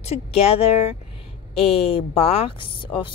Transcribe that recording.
Together a box of